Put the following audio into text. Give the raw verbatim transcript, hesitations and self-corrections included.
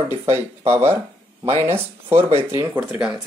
Twenty five power minus four by த்ரீன்னு கொடுத்துருக்காங்க.